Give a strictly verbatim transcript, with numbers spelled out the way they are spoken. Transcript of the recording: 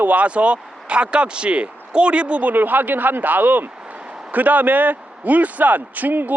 와서 박각시 꼬리 부분을 확인한 다음 그 다음에 울산, 중구.